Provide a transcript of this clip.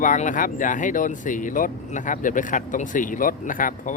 วังนะครับ อย่าให้โดนสีรถนะครับอย่าไปขัดตรงสีรถนะครับเพราะ